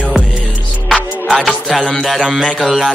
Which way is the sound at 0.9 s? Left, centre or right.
Centre.